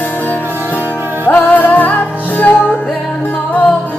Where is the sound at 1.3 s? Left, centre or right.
Left.